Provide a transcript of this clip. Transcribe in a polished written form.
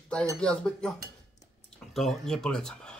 Tak jak ja zbytnio, to nie polecam.